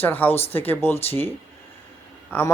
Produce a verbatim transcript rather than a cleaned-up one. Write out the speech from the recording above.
House থেকে বলছি। আমার।